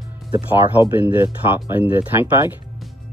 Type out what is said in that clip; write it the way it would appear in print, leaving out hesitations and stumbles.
The power hub in the top in the tank bag.